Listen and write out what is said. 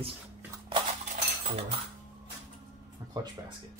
For our clutch basket.